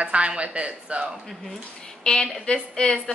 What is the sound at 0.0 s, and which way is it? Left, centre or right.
Speech, right.